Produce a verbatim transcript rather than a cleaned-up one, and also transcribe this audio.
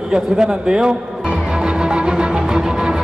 대단한데요.